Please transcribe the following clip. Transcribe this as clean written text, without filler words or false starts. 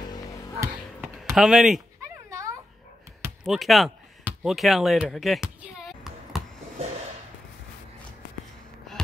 How many? I don't know. We'll count. We'll count later, okay? Yeah.